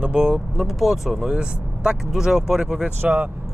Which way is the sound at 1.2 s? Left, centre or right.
Centre.